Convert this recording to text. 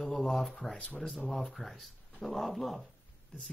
The law of Christ. What is the law of Christ? The law of love. It's